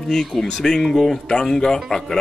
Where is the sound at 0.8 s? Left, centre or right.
Centre.